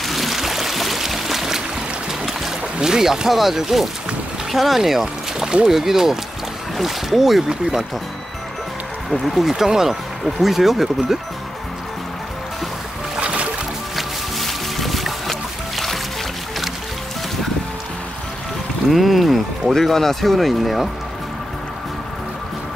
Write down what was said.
물이 얕아가지고 편하네요. 오, 여기도 좀, 오, 여기 물고기 많다. 오, 물고기 짱 많아. 오, 보이세요, 여러분들? 어딜 가나 새우는 있네요.